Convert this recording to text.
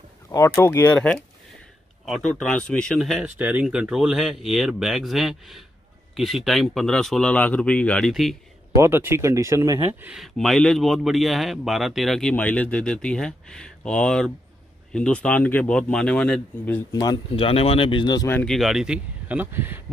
Auto gear है, auto transmission है, steering control है, एयर बैग्स हैं। किसी टाइम 15-16 लाख रुपए की गाड़ी थी, बहुत अच्छी कंडीशन में है। माइलेज बहुत बढ़िया है, 12-13 की माइलेज दे देती है। और हिंदुस्तान के बहुत माने माने जाने माने बिजनेसमैन की गाड़ी थी, है ना।